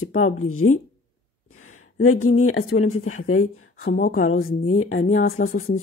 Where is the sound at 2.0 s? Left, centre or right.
Left.